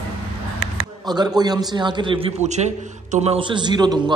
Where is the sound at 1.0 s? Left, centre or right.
Centre.